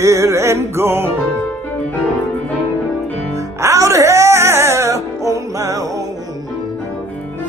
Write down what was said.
And gone out here on my own.